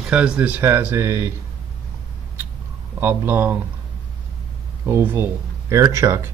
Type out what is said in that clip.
Because this has a oblong oval air chuck,